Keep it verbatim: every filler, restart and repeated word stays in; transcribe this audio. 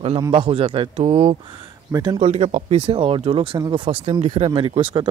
लंबा हो जाता है। तो बेहतरीन क्वालिटी का पप्पीस है। और जो लोग चैनल को फर्स्ट टाइम दिख रहे हैं, मैं रिक्वेस्ट करता हूँ।